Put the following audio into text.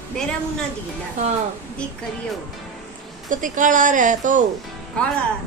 मेरा मुंह ना दिखला। हाँ। दिख करियो। कति काला रहा है तो। काला।